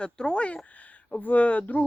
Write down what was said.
Троє в другому.